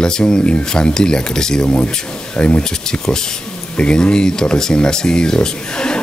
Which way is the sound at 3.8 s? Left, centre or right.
Centre.